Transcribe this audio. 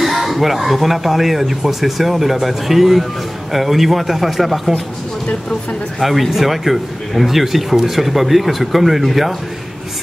Voilà, donc on a parlé du processeur, de la batterie. Au niveau interface là par contre. Ah oui, c'est vrai que on me dit aussi qu'il faut surtout pas oublier parce que comme le Eluga,